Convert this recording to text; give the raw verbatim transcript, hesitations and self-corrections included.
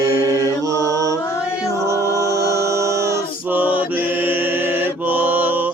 Господи,